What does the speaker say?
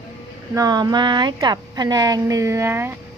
หน่อไม้กับพะแนงเนื้อ